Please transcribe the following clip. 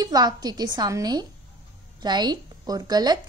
वाक्य के सामने राइट और गलत।